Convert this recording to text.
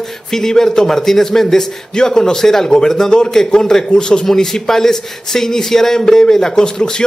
Filiberto Martínez Méndez, dio a conocer al gobernador que con recursos municipales se iniciará en breve la construcción